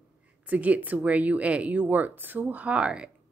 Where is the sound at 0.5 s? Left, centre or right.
Right.